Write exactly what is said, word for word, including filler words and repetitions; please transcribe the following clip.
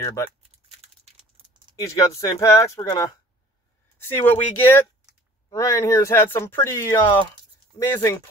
Here, but each got the same packs. We're gonna see what we get. Ryan here's had some pretty uh, amazing.